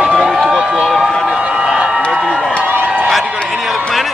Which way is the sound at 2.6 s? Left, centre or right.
Right.